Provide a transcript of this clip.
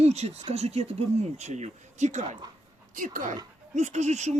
Мучать, скажуть, я тебе мучаю. Тікай, тікай. Ну скажуть, що.